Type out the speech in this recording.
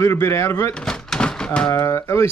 Little bit out of it. At least.